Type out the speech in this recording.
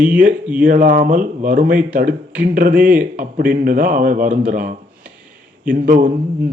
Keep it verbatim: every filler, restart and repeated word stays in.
செய்ய இயலாமல் வறுமை தடுக்கின்றதே அப்படின்னு தான் அவன் வருந்துறான். இந்த.